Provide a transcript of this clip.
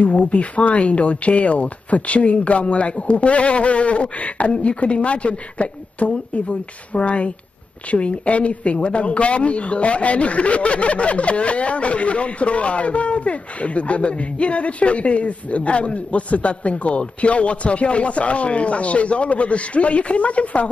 You will be fined or jailed for chewing gum. We're like, whoa. And you could imagine, like, don't even try chewing anything, whether gum or anything. In Nigeria, so we don't throw our about it. You know, the truth is, what's that thing called? Pure water. Pure water. Sachets. Sachets all over the street. But you can imagine for a